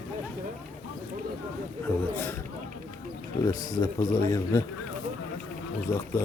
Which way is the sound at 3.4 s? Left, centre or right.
Centre.